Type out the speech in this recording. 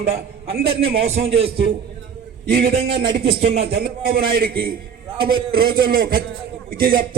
అందరినీ మోసం చేస్తూ ఈ విధంగా నడిపిస్తున్న చంద్రబాబు నాయుడికి రాబోయే రోజుల్లో ఖచ్చితంగా బుద్ధి చెప్తాం.